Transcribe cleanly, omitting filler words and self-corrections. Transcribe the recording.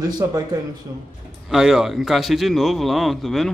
Deixa essa bike cair no chão. Aí, ó, encaixei de novo lá, ó, tá vendo?